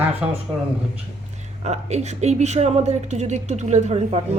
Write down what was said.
হ্যাঁ, সংস্করণ হচ্ছে। এই বিষয়ে আমাদের একটু যদি একটু তুলে ধরেন।